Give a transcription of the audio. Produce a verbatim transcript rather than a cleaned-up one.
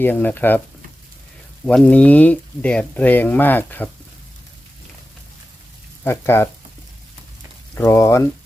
ที่ยงนะครับ วันนี้แดดแรงมากครับ อากาศ ร้อน